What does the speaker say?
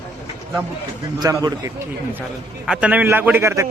जांबुटके. जांबुडके. ठीक आहे, चालेल. आता नवीन लागवडी करता.